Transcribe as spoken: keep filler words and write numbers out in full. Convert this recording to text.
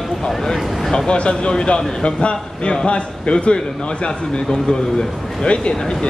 不好，搞不好下次就遇到你。很怕，你很怕得罪人，然后下次没工作，对不对？有一点，有一点。